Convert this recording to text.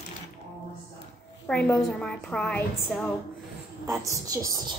Rainbows are my pride, so that's just